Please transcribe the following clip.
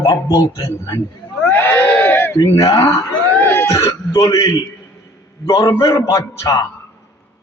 বাপ বলতে নাই, ঠিক না? দলিল, গর্ভের বাচ্চা।